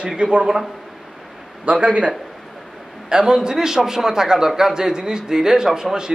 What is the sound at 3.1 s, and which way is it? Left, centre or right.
A man's voice, centre.